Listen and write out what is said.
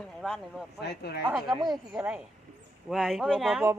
ให้บ้านในรถ ใส่ตัวใด เอาให้กับมือสิก็ได้ ไว้ บ่เป็นหยัง บ่